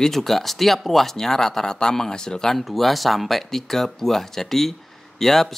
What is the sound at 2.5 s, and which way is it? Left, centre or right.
Speech, centre.